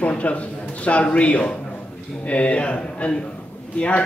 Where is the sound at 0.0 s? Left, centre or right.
Left.